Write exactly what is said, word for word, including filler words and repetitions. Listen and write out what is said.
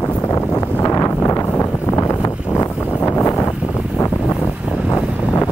(no speech)